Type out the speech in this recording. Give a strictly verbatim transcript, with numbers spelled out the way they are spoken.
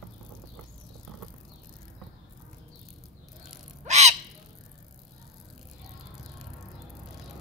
(no speech)